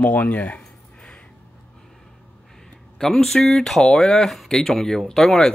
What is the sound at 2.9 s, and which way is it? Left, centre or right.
Speech, centre.